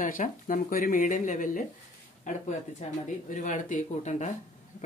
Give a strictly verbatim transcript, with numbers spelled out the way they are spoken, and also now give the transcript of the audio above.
ശേഷം നമുക്കൊരു മീഡിയം ലെവലിൽ അടുപ്പ് കത്തിച്ചാൽ മതി, ഒരുപാട് തീ കൂട്ടണ്ട.